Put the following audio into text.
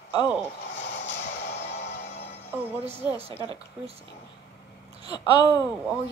Oh. Oh, what is this? I got a crew thing. Oh.